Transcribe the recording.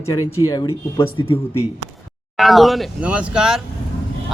कर्मचाऱ्यांची यावेळी उपस्थिती होती. आंदोलन आहे. नमस्कार.